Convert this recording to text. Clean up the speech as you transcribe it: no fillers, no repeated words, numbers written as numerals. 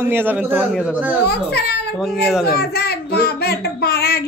নিয়ে যাবেন, তোমাকে নিয়ে যাবেন, তোমাকে নিয়ে যাবেন। বাবা একটা বাড়া।